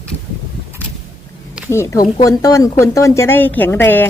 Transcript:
นี่ถมโคนต้นโคนต้นจะได้แข็งแร